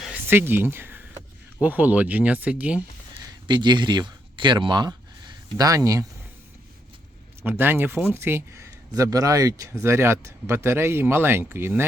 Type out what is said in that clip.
Сидінь, охолодження сидінь, підігрів керма. Дані функції забирають заряд батареї маленької, не.